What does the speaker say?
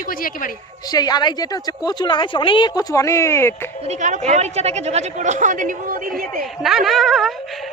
কচি একেবারে। সেই আর এই যেটা হচ্ছে কচু লাগাইছে, অনেক কচু, অনেক। যদি কারো খাওয়ার ইচ্ছা থাকে যোগাযোগ করো আমাদের নিপু বৌদির ইয়েতে। না না।